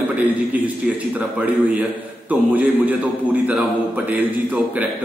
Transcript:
पटेल जी की हिस्ट्री अच्छी तरह पढ़ी हुई है, तो मुझे तो पूरी तरह वो पटेल जी तो करेक्टर।